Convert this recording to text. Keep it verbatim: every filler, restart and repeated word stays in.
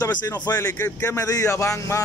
Vecino Félix, ¿qué, qué medidas van más?